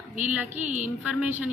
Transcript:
వీళ్ళకి ఇన్ఫర్మేషన్.